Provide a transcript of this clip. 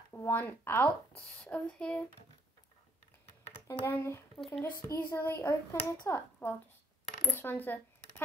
One out of here. And then we can just easily open it up. Well, just this one's a